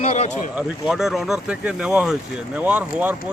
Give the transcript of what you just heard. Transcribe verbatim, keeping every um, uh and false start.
রেকর্ডের অনার থেকে নেওয়া হয়েছে। নেওয়ার হওয়ার পর।